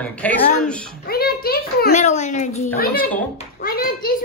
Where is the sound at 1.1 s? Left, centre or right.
Left.